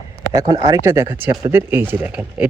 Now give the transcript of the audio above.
এখন আরেকটা দেখাচ্ছি আপনাদের, এই যে দেখেন।